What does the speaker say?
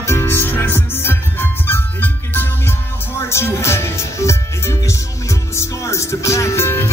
Stress and setbacks. And you can tell me how hard you had it. And you can show me all the scars to back it.